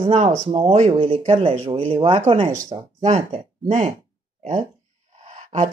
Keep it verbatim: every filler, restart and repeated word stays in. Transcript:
Znao Smoju ili Krležu ili ovako nešto, znate, ne. Jel? A